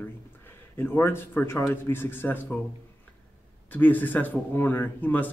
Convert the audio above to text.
In order for Charlie to be a successful owner, he must